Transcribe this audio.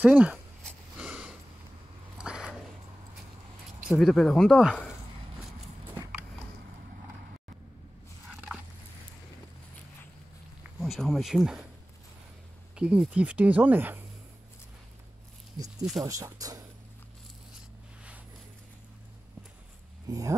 Sehen. So, wieder bei der Honda. Und schauen wir schön gegen die tiefstehende Sonne, wie das ausschaut. Ja.